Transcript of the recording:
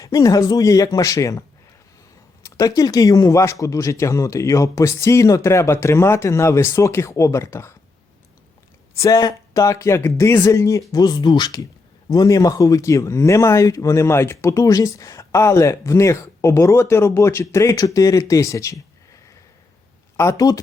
Він газує як машина. Так тільки йому важко дуже тягнути, його постійно треба тримати на високих обертах. Це так як дизельні воздушки. Вони маховиків не мають, вони мають потужність, але в них обороти робочі 3-4 тисячі. А тут